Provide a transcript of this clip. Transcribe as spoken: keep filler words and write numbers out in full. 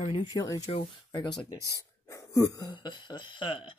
I have a new channel intro where it goes like this.